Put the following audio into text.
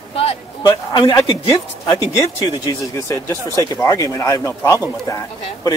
But I mean, I could give to you that Jesus existed just for sake of argument. I have no problem with that. Okay. But